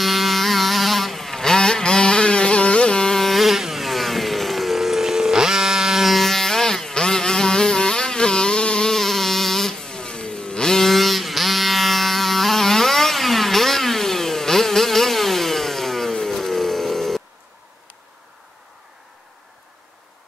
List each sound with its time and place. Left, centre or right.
0.0 s vehicle: centre; by 3.0 s left
3.2 s a sound: centre
6.1 s insect: centre; by 8.8 s left
8.8 s vehicle: centre
10.8 s music: centre
16.4 s a sound: centre